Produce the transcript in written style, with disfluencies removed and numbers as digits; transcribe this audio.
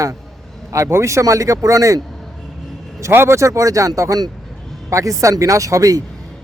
আর ভবিষ্য মালিকা পুরাণে 6 বছর পরে যান, তখন পাকিস্তান বিনাশ হবেই।